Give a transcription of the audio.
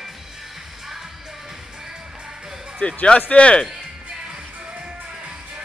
That's it, Justin.